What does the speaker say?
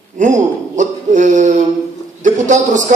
Ну, от депутат розказує.